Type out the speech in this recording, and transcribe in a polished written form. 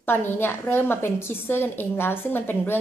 ตอนนี้เนี่ยเริ่มมาเป็น kisser กันเองแล้ว ซึ่งมันเป็นเรื่อง